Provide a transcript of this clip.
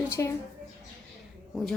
છે. હું.